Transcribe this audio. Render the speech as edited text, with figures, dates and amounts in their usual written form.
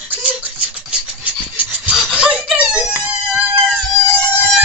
Oh, you guys.